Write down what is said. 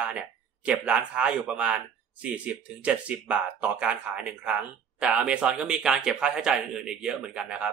เนี่ยเก็บร้านค้าอยู่ประมาณ 40-70 บาทต่อการขาย 1 ครั้ง แต่ Amazon ก็มีการเก็บค่าใช้จ่ายอื่นๆอีกเยอะเหมือนกันนะครับ